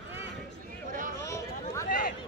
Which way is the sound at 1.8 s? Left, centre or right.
Left.